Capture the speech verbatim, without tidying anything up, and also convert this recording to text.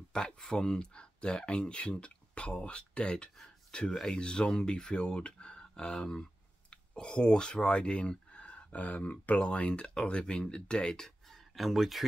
Back from their ancient past dead to a zombie-filled, um, horse-riding, um, blind living dead. And we're treated.